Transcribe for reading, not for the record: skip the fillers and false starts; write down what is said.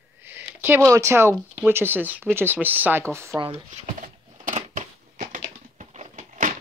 Can't really tell which is recycled from.